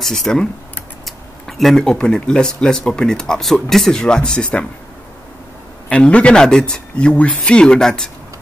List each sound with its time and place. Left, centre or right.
0.0 s speech: centre
1.6 s speech: centre
5.9 s speech: centre